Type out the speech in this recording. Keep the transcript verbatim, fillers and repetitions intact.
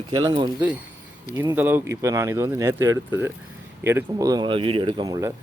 கிழங்கு வந்து இந்த அளவுக்கு இப்போ நான் இது வந்து நேற்று எடுத்தது, எடுக்கும்போது உங்களால் வீடியோ எடுக்க முடியல.